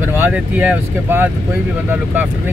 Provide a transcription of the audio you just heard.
बनवा देती है, उसके बाद कोई भी बंदा लुक आफ्टर नहीं।